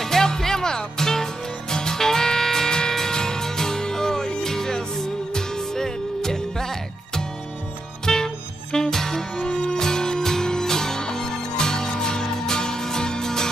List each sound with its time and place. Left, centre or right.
0.0 s music: centre